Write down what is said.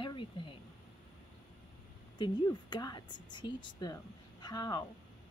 Everything, then you've got to teach them how.